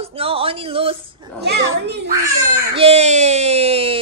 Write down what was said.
No, only lose. Yeah, only lose. Yay!